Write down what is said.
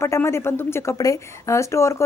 कपाटामध्ये पण तुमचे कपडे स्टोअर.